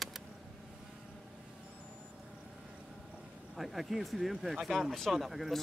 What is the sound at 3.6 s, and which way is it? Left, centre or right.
Speech, centre.